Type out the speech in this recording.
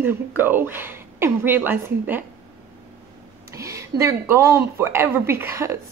Them go and realizing that they're gone forever because